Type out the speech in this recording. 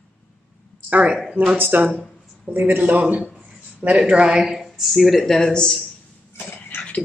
All right, now it's done. We'll leave it alone. Let it dry, see what it does. I have to